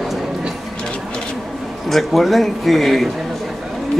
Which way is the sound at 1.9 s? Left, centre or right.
Centre.